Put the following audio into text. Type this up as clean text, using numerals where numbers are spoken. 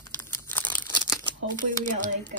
Hopefully we get like.